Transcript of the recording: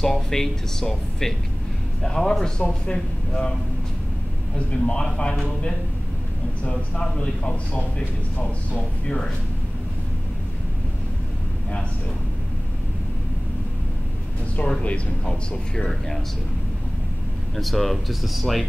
Sulfate to sulfic. Now, however, sulfic has been modified a little bit, and so it's not really called sulfic, it's called sulfuric acid. Historically, it's been called sulfuric acid. And so just a slight